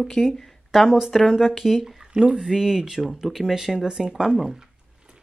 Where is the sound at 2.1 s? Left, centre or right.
Right.